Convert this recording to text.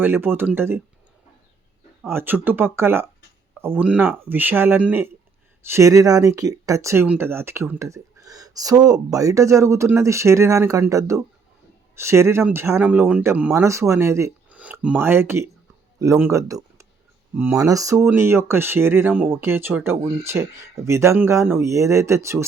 వెళ్ళిపోతుంటుంది. ఆ చుట్టుపక్కల ఉన్న విషయాలన్నీ శరీరానికి టచ్ అయి ఉంటుంది, అతికి ఉంటుంది. సో బయట జరుగుతున్నది శరీరానికి అంటద్దు. శరీరం ధ్యానంలో ఉంటే మనసు అనేది మాయకి లొంగద్దు. మనసు నీ యొక్క శరీరం ఒకే చోట ఉంచే విధంగా నువ్వు ఏదైతే.